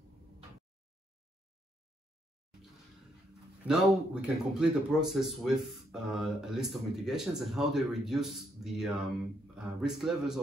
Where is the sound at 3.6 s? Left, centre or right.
Centre.